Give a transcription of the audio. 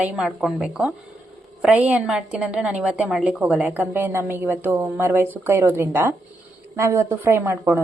ಮಾಡ್ಕೊಳ್ಬೇಕು. ಫ್ರೈ ಏನು ಮಾಡ್ತೀನಿ ಅಂದರೆ ನಾನು ಇವತ್ತೇ ಮಾಡ್ಲಿಕ್ಕೆ ಹೋಗಲ್ಲ, ಯಾಕಂದರೆ ನಮಗೆ ಇವತ್ತು ಮರವೈ ಸುಕ್ಕ ಇರೋದ್ರಿಂದ ನಾವಿವತ್ತು ಫ್ರೈ ಮಾಡ್ಕೊಳೋದು.